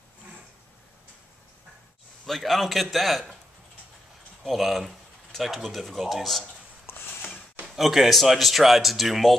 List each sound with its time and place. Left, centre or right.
2.2 s speech: centre
4.4 s speech: centre
6.9 s a sound: left
7.6 s speech: centre